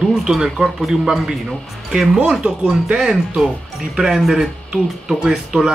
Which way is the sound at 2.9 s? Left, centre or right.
Centre.